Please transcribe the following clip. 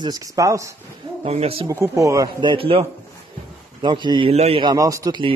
De ce qui se passe. Donc, merci beaucoup pour d'être là. Donc, là, il ramasse toutes les